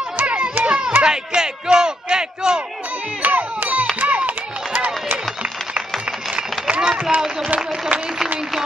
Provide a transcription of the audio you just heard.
Dai, Checco, Checco! Un applauso per questo bellissimo incontro.